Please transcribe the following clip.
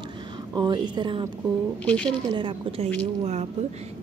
और इस तरह आपको कोई सा भी कलर आपको चाहिए वो आप।